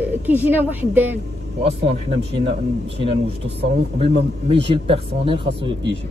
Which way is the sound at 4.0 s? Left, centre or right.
Centre.